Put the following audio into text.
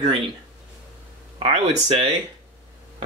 Green. I would say.